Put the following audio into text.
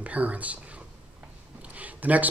Parents. The next